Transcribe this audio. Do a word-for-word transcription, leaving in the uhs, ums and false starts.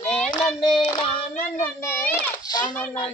நன்னே நானே.